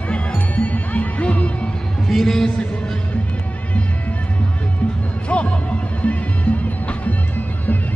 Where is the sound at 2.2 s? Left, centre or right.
Centre.